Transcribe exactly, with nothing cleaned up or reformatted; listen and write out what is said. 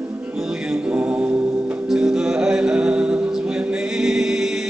Will you go to the highlands with me?